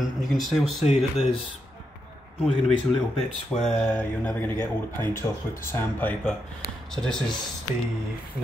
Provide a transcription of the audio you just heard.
You can still see that there's always going to be some little bits where you're never going to get all the paint off with the sandpaper. So this is the